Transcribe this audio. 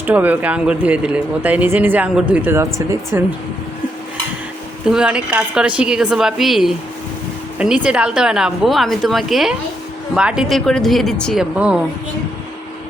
হবে ওকে আঙ্গুর ধুয়ে দিলে, ও তাই নিজে নিজে আঙ্গুর ধুইতে যাচ্ছে, দেখছেন? তুমি অনেক কাজ করা শিখে গেছো বাপি। নিচে ঢালতে হয় না আব্বু, আমি তোমাকে বাটিতে করে ধুয়ে দিচ্ছি আব্বু।